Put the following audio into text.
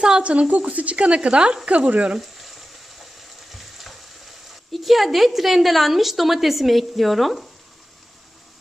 Salçanın kokusu çıkana kadar kavuruyorum. 2 adet rendelenmiş domatesimi ekliyorum.